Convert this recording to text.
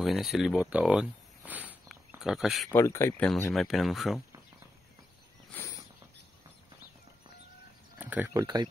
Ver, né, se ele bota a ordem. A caixa pode cair pena, não tem mais pena no chão. A caixa pode cair.